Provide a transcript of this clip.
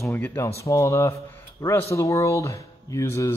When we get down small enough, the rest of the world uses